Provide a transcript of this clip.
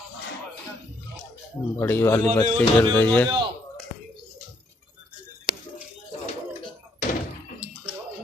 बड़ी वाली बत्ती जल रही है।